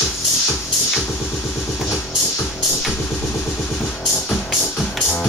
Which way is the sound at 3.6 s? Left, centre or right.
Centre.